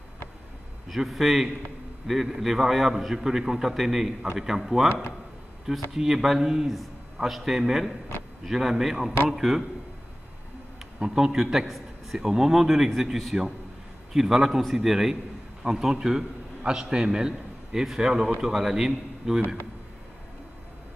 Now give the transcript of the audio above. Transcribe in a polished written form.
Je fais les variables, je peux les concaténer avec un point. Tout ce qui est balise HTML, je la mets en tant que texte. C'est au moment de l'exécution qu'il va la considérer en tant que HTML et faire le retour à la ligne lui-même.